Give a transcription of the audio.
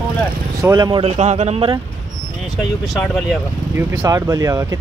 16 model. कहाँ का number है? इसका यूपी 60 बलिया का। यूपी 60 बलिया का।